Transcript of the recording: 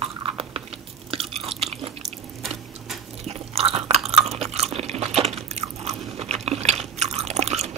(no speech)